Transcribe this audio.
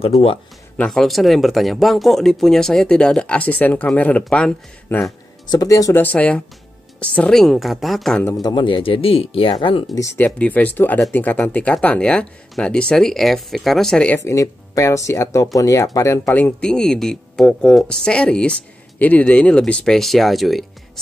Kedua. Nah, kalau misalnya ada yang bertanya, "Bang, kok di punya saya tidak ada asisten kamera depan?" Nah, seperti yang sudah saya sering katakan teman-teman ya. Jadi ya kan di setiap device itu ada tingkatan-tingkatan ya. Nah, di seri F, karena seri F ini versi ataupun ya varian paling tinggi di Poco series, jadi dia ini lebih spesial cuy.